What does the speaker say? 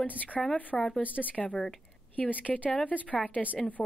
Once his crime of fraud was discovered, he was kicked out of his practice in